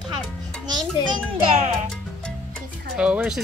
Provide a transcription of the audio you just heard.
Cat named Cinder. Oh, where's